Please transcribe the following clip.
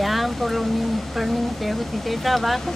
Por el Ministerio de Justicia y Trabajo.